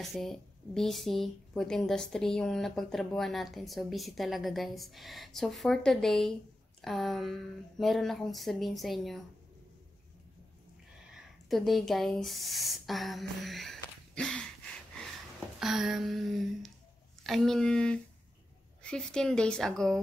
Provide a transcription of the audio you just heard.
Kasi busy, food industry yung napagtrabuhan natin. So, busy talaga, guys. So, for today, meron akong sabihin sa inyo. Today, guys, I mean, 15 days ago,